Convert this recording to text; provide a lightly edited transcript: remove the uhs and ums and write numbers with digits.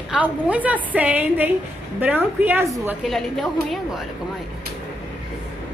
Alguns acendem branco e azul. Aquele ali deu ruim agora, calma aí.